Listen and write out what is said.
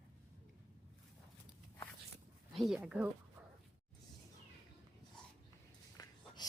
Yeah, go.